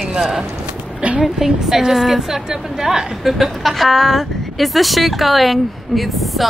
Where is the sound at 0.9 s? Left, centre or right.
Right.